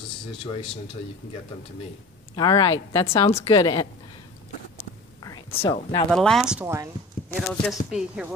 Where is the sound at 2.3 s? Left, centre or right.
Centre.